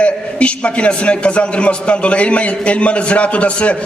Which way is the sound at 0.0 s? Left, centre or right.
Left.